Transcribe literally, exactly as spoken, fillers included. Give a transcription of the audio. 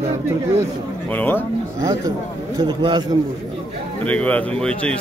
Tirik. Buni? Ha, tirik vazn bu. Tirik vazn bo'yicha.